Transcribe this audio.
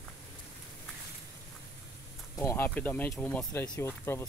Bom, rapidamente eu vou mostrar esse outro para vocês.